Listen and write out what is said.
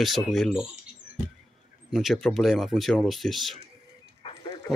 Questo quello, non c'è problema, funziona lo stesso.